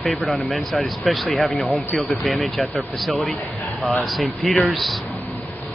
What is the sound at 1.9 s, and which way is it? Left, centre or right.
Speech, left.